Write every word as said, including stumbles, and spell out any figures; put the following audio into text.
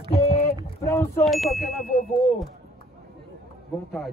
Pra um sonho com aquela vovô. Vontade.